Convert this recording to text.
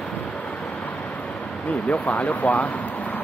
นี่เลี้ยวขวาเลี้ยวขวา